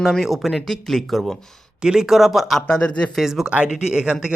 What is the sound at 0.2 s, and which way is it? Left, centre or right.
Speech, centre.